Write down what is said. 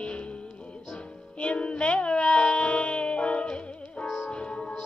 In their eyes.